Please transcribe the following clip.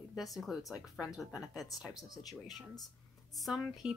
This includes like friends with benefits types of situations. Some people